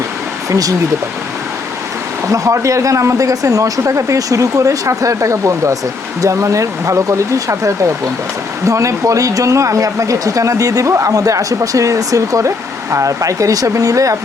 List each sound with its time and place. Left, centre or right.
0.5 s speech: right
2.2 s speech: right